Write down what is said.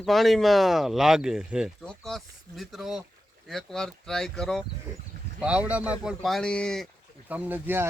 પાણીમાં લાગે છે. ચોક્કસ મિત્રો, એકવાર ટ્રાય કરો. પાવડામાં પણ પાણી તમને જ્યાં.